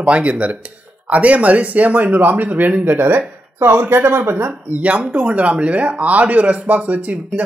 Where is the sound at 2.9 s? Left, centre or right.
Right.